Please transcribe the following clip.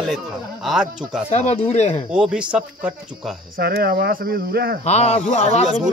था, आ चुका था, सब अधूरे हैं, वो भी सब कट चुका है। सारे आवास अभी अधूरे हैं। हाँ, आवास।